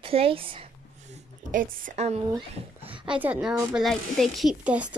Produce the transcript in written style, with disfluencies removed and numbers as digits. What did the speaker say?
Place. It's I don't know, but like they keep their stuff.